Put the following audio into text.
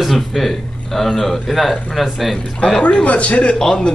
Doesn't fit. I don't know. We're not saying it's bad. I pretty much hit it on the